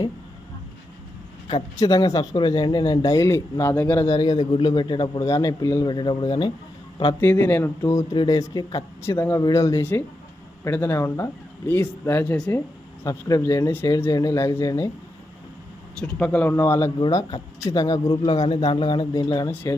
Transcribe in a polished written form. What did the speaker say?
ఖచ్చితంగా సబ్స్క్రైబ్ చేయండి. నేను డైలీ నా దగ్గర జరిగేది గుడ్లు పెట్టేటప్పుడు కానీ పిల్లలు పెట్టేటప్పుడు కానీ ప్రతిదీ నేను 2-3 డేస్కి ఖచ్చితంగా వీడియోలు తీసి పెడుతూనే ఉంటా. ప్లీజ్ దయచేసి సబ్స్క్రైబ్ చేయండి, షేర్ చేయండి, లైక్ చేయండి. చుట్టుపక్కల ఉన్న వాళ్ళకి కూడా ఖచ్చితంగా గ్రూప్లో కానీ దాంట్లో కానీ దీంట్లో కానీ షేర్.